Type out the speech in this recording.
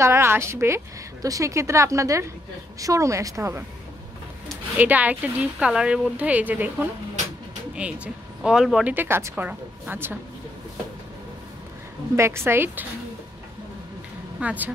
Colour আসবে, তো সেক্ষেত্রে আপনাদের শোরুমে আসতে হবে। এটা আরেকটা ডিপ কালারের মধ্যে, এই যে দেখুন, এই যে অল বডিতে কাজ করা। আচ্ছা, ব্যাক সাইড। আচ্ছা।